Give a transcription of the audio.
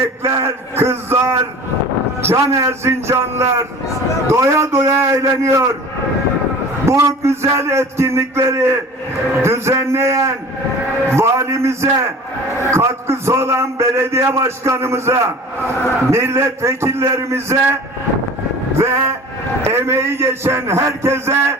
Erkekler, kızlar, can Erzincanlar doya doya eğleniyor. Bu güzel etkinlikleri düzenleyen valimize, katkısı olan belediye başkanımıza, milletvekillerimize ve emeği geçen herkese.